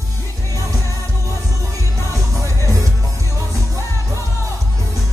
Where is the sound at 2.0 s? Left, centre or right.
Right.